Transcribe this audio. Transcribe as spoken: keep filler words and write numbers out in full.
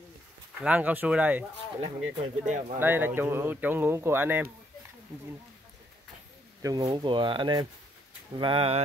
Lăng cao su đây. Đây là chỗ chỗ ngủ của anh em. Chỗ ngủ của anh em. Và.